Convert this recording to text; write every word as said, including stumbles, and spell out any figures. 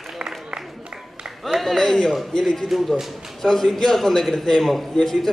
El colegio y el instituto son sitios donde crecemos y existe.